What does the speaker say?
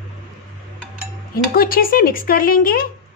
इनको अच्छे से मिक्स कर लेंगे।